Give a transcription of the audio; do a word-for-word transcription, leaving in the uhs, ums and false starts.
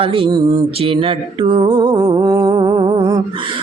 పాలించినట్టు.